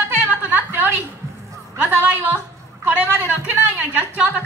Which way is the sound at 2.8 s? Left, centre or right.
Right.